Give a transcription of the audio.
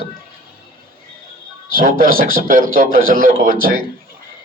Super 6 పేరుతో ప్రజల్లోకి వచ్చి.